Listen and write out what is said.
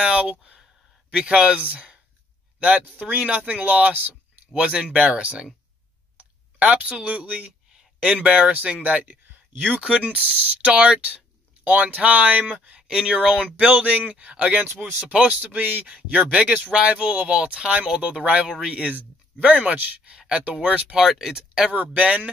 Now, because that 3-0 loss was embarrassing. Absolutely embarrassing that you couldn't start on time in your own building against who's supposed to be your biggest rival of all time, although the rivalry is very much at the worst part it's ever been.